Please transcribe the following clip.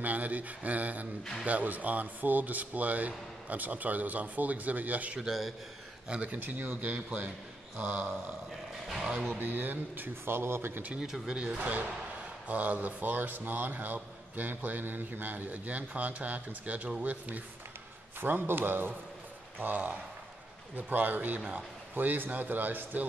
Inhumanity, and that was on full display. I'm sorry, that was on full exhibit yesterday, and the continual game playing. I will be in to follow up and continue to videotape the farce, non-help, game playing, and inhumanity. Again, contact and schedule with me from below the prior email. Please note that I still